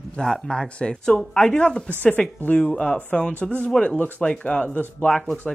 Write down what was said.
That MagSafe. So I do have the Pacific Blue phone. So this is what it looks like. This black looks like.